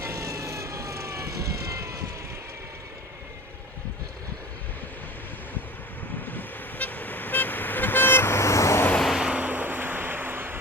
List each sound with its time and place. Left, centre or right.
0.0 s vehicle: right
6.2 s vehicle: left
9.0 s a sound: centre
9.2 s vehicle: centre